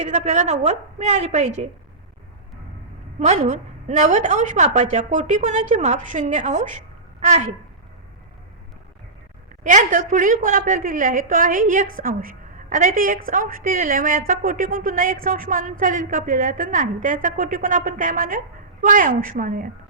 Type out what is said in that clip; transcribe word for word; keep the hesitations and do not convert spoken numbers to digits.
आपल्याला नव्वद मिळाली पाहिजे. म्हणून नव्वद अंश मापाच्या कोटिकोनाचे माप शून्य अंश आहे. यानंतर पुढील कोन आपल्याला दिलेला आहे तो आहे एक्स अंश. आता इथे एक्स अंश दिलेला आहे, मग याचा कोटिकोन पुन्हा एक्स अंश मानून चालेल का आपल्याला? तर नाही, त्याचा कोटिकोन आपण काय मानूयात? वाय अंश मानूयात.